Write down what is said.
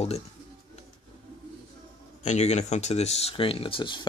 Hold it. And you're going to come to this screen that says